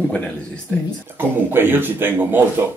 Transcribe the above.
Nell'esistenza. Comunque io ci tengo molto.